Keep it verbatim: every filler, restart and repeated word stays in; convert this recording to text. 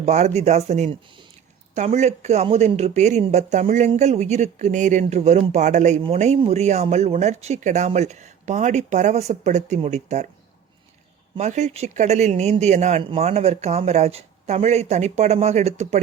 பாரதிதாசனின் தமிழுக்கு அமுதென்று பேர் இன்பத் தமிழெங்கள் உயிருக்கு நேரென்று வரும் பாடலை முனை முறியாமல் உணர்ச்சி கெடாமல் பாடி பரவசப்படுத்தி முடித்தார். மகிழ்ச்சி கடலில் நீந்திய நான் மாணவர் காமராஜ் தமிழை தனிப்பாடமாக எடுத்து.